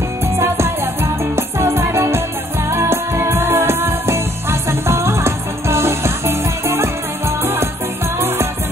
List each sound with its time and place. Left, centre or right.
1.3 s music: right